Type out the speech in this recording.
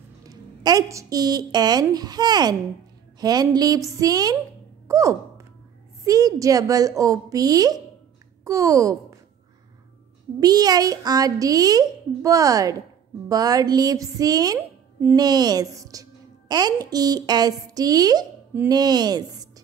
H-E-N, hen. Hen lives in coop. C-O-O-P, coop. B-I-R-D, bird. Bird lives in nest. N-E-S-T, nest.